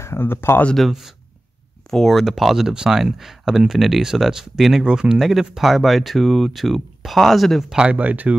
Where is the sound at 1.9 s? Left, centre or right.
Centre.